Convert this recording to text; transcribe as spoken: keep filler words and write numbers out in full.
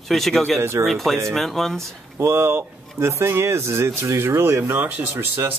So we should go get These guys are okay. replacement ones? Well, the thing is, is it's these really obnoxious recessive.